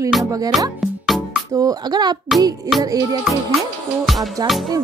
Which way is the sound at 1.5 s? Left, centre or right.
Right.